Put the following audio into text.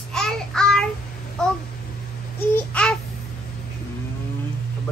L R O E F.